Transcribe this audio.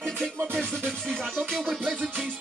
Can take my residencies. I don't deal with pleasantries.